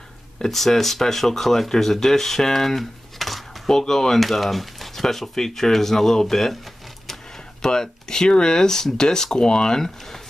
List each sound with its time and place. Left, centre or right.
0.4 s speech: centre
3.7 s speech: centre
7.6 s speech: centre